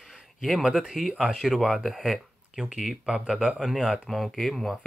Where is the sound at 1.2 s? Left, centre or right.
Centre.